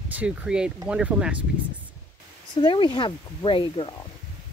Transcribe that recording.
To create wonderful masterpieces. So there we have Gray Girl.